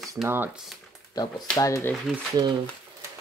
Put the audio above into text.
It's not double-sided adhesive.